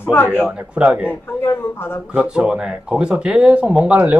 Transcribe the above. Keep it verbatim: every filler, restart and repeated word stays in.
방법이에요. 네, 쿨하게. 네, 판결문 받아보시고. 그렇죠. 네. 거기서 계속 뭔가를.